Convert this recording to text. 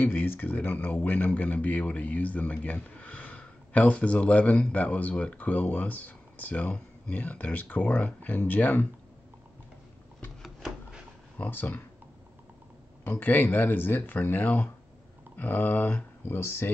These because I don't know when I'm going to be able to use them again. Health is 11. That was what Quill was. So, yeah, there's Korra and Jem. Awesome. Okay, that is it for now. We'll save.